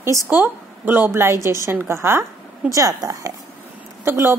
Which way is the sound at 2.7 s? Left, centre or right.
Right.